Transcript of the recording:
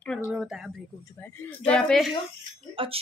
मैंने बताया ब्रेक हो चुका है। तो यहाँ पे अच्छा।